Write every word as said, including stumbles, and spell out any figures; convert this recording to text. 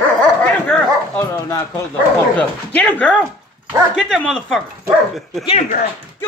Get him, girl. Oh, no, not close up. Close up. Get him, girl. Get that motherfucker. Get him, girl.